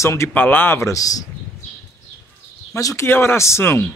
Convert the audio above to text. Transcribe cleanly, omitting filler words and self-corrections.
De palavras. Mas o que é oração?